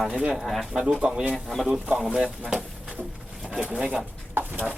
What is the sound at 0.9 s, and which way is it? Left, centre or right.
Speech, centre.